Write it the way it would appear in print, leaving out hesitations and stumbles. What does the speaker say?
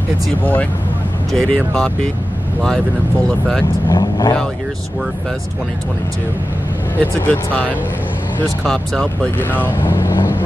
It's your boy, JD and Poppy, live and in full effect. We out here, Swervefest 2022. It's a good time. There's cops out, but you know,